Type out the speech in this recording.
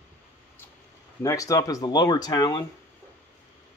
Next up is the lower talon.